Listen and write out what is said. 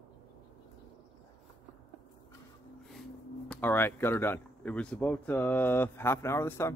All right, got her done. It was about half an hour this time.